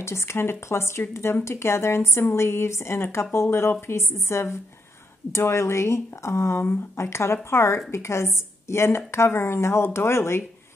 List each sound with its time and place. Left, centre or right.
0.0 s a woman's voice: left